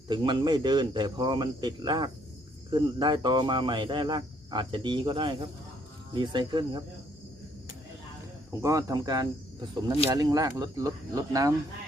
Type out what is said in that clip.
ถึงมันไม่เดิน แต่พอมันติดราก ขึ้นได้ตอมาใหม่ได้รากอาจจะดีก็ได้ครับ รีไซเคิลครับ ผมก็ทำการผสมน้ำยาเร่งรากลดน้ำ